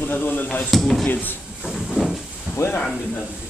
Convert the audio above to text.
هذول ال high school kids، وين أعلق هذا؟